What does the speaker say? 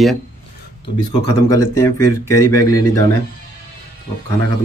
है। तो अब इसको ख़त्म कर लेते हैं, फिर कैरी बैग लेने जाना है। तो अब खाना ख़त्म।